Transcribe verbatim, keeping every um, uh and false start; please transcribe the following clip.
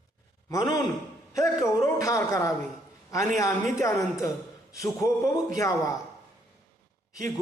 म्हणून हे कौरव ठार करावे आणि आम्ही त्यानंतर सुखोपभोग घ्यावा. ही.